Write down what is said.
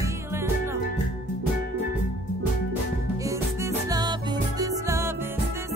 Feeling. Is this love? Is this love? Is this